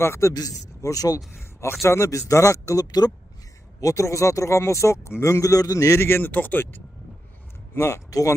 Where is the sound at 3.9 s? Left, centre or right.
Left.